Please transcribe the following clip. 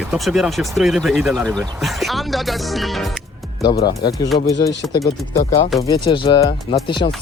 To przebieram się w strój ryby i idę na ryby. Dobra, jak już obejrzeliście tego TikToka, to wiecie, że na 1000